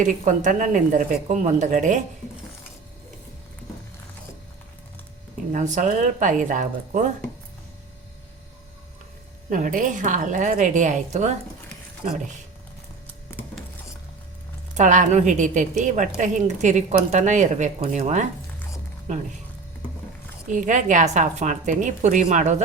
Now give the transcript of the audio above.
ತಿರುಗ್ಕೊಂತನ ನಿಂದಿರಬೇಕು ಮುಂದ್ಗಡೆ. ಇನ್ನೊಂದು ಸ್ವಲ್ಪ ಇದಾಗಬೇಕು. ನೋಡಿ, ಹಾಲು ರೆಡಿ ಆಯಿತು. ನೋಡಿ, ತಳಾನು ಹಿಡಿತೈತಿ. ಬಟ್ ಹಿಂಗೆ ತಿರುಗ್ಕೊಂತನ ಇರಬೇಕು ನೀವು. ನೋಡಿ, ಈಗ ಗ್ಯಾಸ್ ಆಫ್ ಮಾಡ್ತೀನಿ. ಪುರಿ ಮಾಡೋದು.